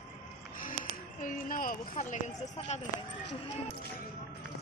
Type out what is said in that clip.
ओइ नावाबो खारलायगोनसो साखाजोंनो।